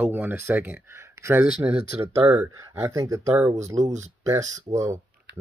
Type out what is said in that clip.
Who won the second. Transitioning into the third, I think the third was Lou's best, well,